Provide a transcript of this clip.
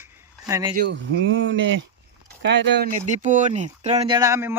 અને જો હું ને કાયરવ ને દીપો ને ત્રણ જણા અમે.